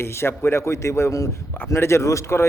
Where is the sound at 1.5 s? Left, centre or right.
Left.